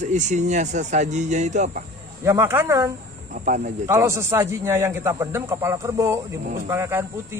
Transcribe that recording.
Isinya sesajinya itu apa? Ya makanan. Apaan aja? Kalau sesajinya yang kita pendem kepala kerbau dibungkus pakai kain putih.